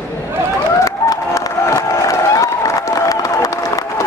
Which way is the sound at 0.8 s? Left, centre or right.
Left.